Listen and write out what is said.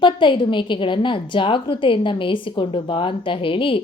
25 ಮೇಕೆಗಳನ್ನು ಜಾಗೃತೆಯಿಂದ ಮೇಯಿಸಿಕೊಂಡು ಬಾ ಅಂತ ಹೇಳಿ.